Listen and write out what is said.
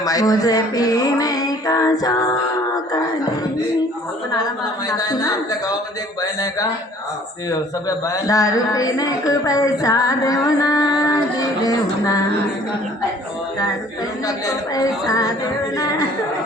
मुझे पीने का शौक नहीं. मला माहित आहे ना, आपल्या गावामध्ये एक बहीण आहे का, ते सगळ्या बाया दारू पीने को पैसा देवना जी देवना, दारू पीने को पैसा देवना.